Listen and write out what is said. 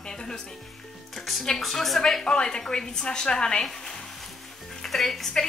Je to hnusný. Tak si Jak kokosový olej, takový víc našlehaný, z který